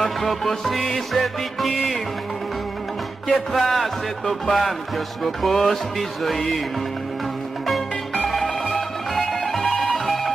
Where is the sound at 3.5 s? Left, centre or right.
Centre.